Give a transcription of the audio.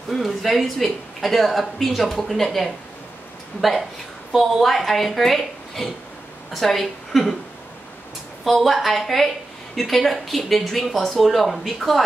It's very sweet. Ada a pinch of coconut there. But for what I heard, sorry, for what I heard, you cannot keep the drink for so long because